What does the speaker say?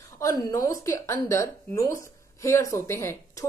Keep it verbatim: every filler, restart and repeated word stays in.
और नोज के अंदर नोज हेयर्स होते हैं।